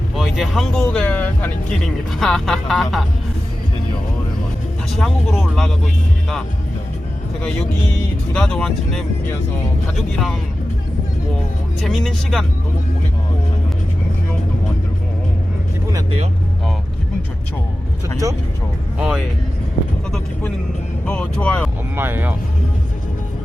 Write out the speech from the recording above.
이제 한국에 가는 길입니다. 드디어 오랜만에. 다시 한국으로 올라가고 있습니다. 제가 여기 2달 동안 지내면서 가족이랑 뭐 재밌는 시간 너무 보냈고. 당연히 좋은 기억도 만들고. 기분이 어때요? 기분 좋죠. 좋죠? 당연히 좋죠. 예. 저도 기분 좋아요. 엄마예요.